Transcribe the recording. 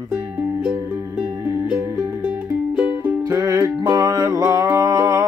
thee. Take my life.